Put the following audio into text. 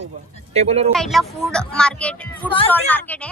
टेबलवर. साईडला food market, food stall market आहे.